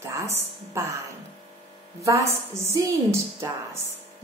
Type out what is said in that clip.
Das Bein. Was sind das?